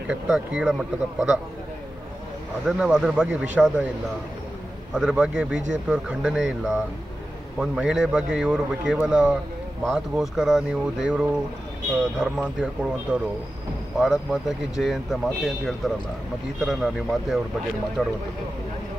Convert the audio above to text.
ಕೆಟ್ಟ ಕೀಳಮಟ್ಟದ ಪದ. ಅದನ್ನು ಅದ್ರ ಬಗ್ಗೆ ವಿಷಾದ ಇಲ್ಲ, ಅದ್ರ ಬಗ್ಗೆ BJPಯವ್ರ ಖಂಡನೆ ಇಲ್ಲ. ಒಂದು ಮಹಿಳೆ ಬಗ್ಗೆ ಇವರು ಕೇವಲ ಮಾತುಗೋಸ್ಕರ ನೀವು ದೇವರು ಧರ್ಮ ಅಂತ ಹೇಳ್ಕೊಳ್ಳುವಂಥವ್ರು ಭಾರತ್ ಮಾತಾ ಕಿ ಜೈ ಅಂತ ಮಾತೆ ಅಂತ ಹೇಳ್ತಾರಲ್ಲ, ಮತ್ತು ಈ ಥರ ನೀವು ಮಾತೆ ಅವ್ರ ಬಗ್ಗೆ ಮಾತಾಡುವಂಥದ್ದು.